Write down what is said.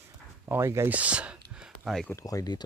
Okay guys, ikot ko kayo dito.